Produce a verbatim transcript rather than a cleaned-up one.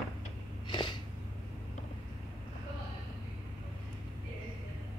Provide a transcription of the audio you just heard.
(no speech)